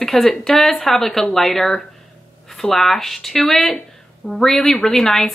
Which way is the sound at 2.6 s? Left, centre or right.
Centre.